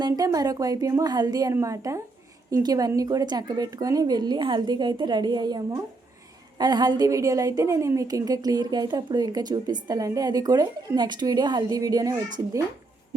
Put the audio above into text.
అంటే మరొక వైపు ఏమో హల్దీ అనమాట. ఇంక ఇవన్నీ కూడా చక్కబెట్టుకొని వెళ్ళి హల్దీకి అయితే రెడీ అయ్యాము. అది హల్దీ వీడియోలో అయితే నేను మీకు ఇంకా క్లియర్గా అయితే అప్పుడు ఇంకా చూపిస్తానండి. అది కూడా నెక్స్ట్ వీడియో హల్దీ వీడియోనే వచ్చింది.